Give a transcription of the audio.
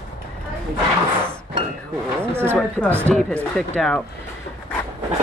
This is kind of cool. This is what Steve has picked out.